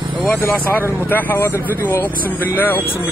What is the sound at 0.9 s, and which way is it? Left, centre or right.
Speech, left.